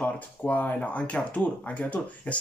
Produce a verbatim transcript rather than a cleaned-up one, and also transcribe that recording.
Qua e là, anche Arthur, anche Arthur è.